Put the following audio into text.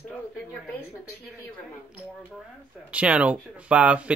Channel 5.